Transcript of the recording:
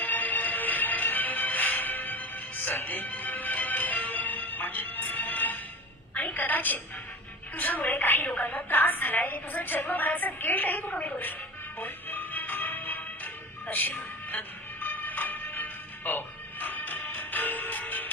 संधी म्हणजे? आणि कदाचित तुझ्यामुळे काही लोकांना त्रास झालाय हे तुझं जन्मभराचं गिल्टही तू कमी करू शकतो. बोल, करशील ना? हो.